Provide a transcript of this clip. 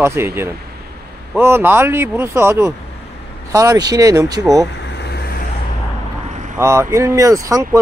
왔어요. 이제는 뭐 난리 부르스 아주 사람이 시내에 넘치고, 일면 상권.